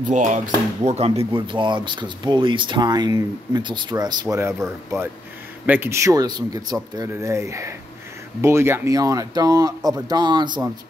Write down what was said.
Vlogs and work on Bigwood Vlogs because bullies, time, mental stress, whatever. But making sure this one gets up there today. Bully got me on at dawn, up at dawn, so I'm